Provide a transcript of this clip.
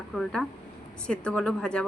কাঁকরোলটা সেদ্ধ বলো ভাজা।